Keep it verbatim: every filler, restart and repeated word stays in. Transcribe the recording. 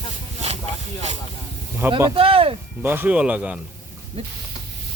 বাঁশিওয়ালা গান।